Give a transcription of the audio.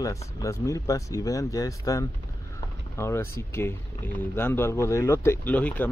Las milpas, y vean, ya están ahora sí que dando algo de elote. Lógicamente.